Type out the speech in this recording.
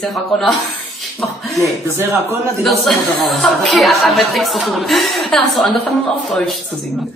Sarah Connor. Nee, der Sarah Connor, die lassen wir da raus. Okay, hat damit nichts zu tun. Da hast du angefangen, auf Deutsch zu singen.